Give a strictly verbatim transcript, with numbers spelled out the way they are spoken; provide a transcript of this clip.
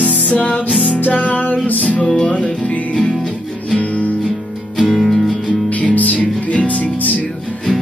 Substance for wannabes keeps you biting to.